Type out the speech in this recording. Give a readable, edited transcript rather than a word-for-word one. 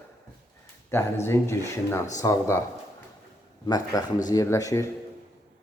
Dəhlizin girişindən sağda mətbəximiz yerləşir.